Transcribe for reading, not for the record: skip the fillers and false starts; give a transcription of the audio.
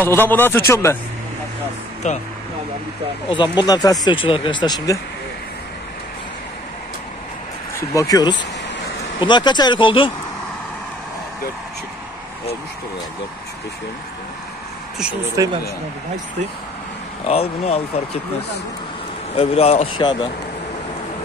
O zaman bunları seçiyorum ben. Tamam. O zaman bunlar ters seçiyor arkadaşlar şimdi. Şimdi bakıyoruz. Bunlar kaç aylık oldu? 4,5 olmuştur herhalde. 4,5-5 olmuştur. Tut şunu tutayım ben şunu. Hangi tutayım? Al bunu al, fark etmez. Öbürü aşağıda.